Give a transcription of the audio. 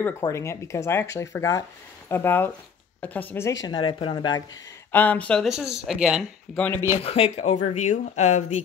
Recording it because I actually forgot about a customization that I put on the bag. So this is, again, going to be a quick overview of the